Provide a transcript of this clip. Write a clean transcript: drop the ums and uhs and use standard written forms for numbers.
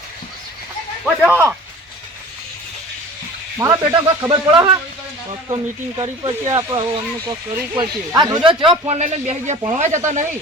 ઓય બેહો. મારા બેટા, કોઈ ખબર પડે હા? કોક તો મીટિંગ કરવી પડશે આપણે, હવે અમનું કોક કરવું પડશે. આ જોજો, ચો ફોન લઈને બેસી ગયા, ભણવા જતા નહીં.